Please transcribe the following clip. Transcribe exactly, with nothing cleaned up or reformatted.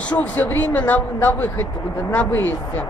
Шел все время на, на выход, на выезде.